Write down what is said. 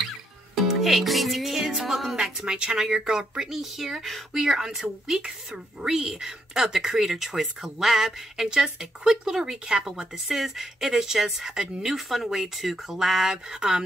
Hey crazy kids, welcome back to my channel. Your girl Brittney here. We are on to week 3 of the Creator Choice collab, and just a quick little recap of what this is. It is just a new fun way to collab.